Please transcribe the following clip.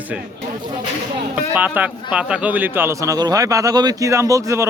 পাতাকপি একটু আলোচনা করবো। ভাই পাতাকপির কি দাম বলতেছে বড়?